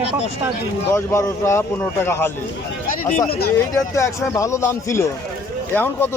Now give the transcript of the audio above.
10-12 টাকা, 15 টাকা হালি। আচ্ছা, এইটার তো একসময় ভালো দাম ছিল, এখন কত?